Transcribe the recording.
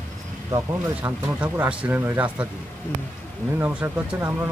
তখন ওই শান্তনু ঠাকুর আসছিলেন ওই রাস্তা দিয়ে, উনি নমস্কার করছেন, আমরা।